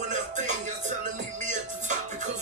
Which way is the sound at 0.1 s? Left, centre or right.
Right.